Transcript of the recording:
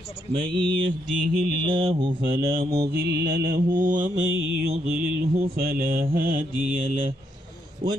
من يهده الله فلا مضل له ومن يضلله فلا هادي له.